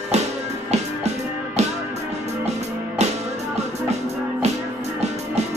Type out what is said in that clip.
(no speech)